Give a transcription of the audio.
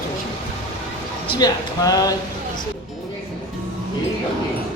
집에 가만히.